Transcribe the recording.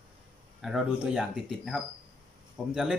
เราดูตัวอย่างติดๆนะครับ ผมจะเล่น